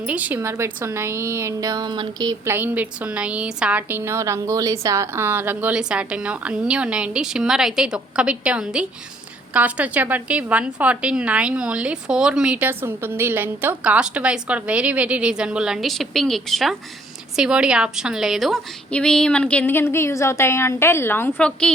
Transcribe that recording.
Shimmer bits ఉన్నాయి and మనకి plain bits ఉన్నాయి, సాటిన్, రంగోలీ సాటిన్ అన్నీ ఉన్నాయండి. షిమ్మర్ అయితే ఇది ఒక్క బిట్టే ఉంది. కాస్ట్ వచ్చేప్పటికి 149 ఓన్లీ. 4 మీటర్స్ ఉంటుంది length. Cost wise కూడా very very reasonable అండి. Shipping extra, COD option లేదు. ఇవి మనకి ఎందుకు యూజ్ అవుతాయి అంటే లాంగ్ ఫ్రాక్కి.